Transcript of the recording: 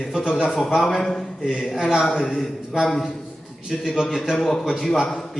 Fotografowałem. Ela 2-3 tygodnie temu obchodziła.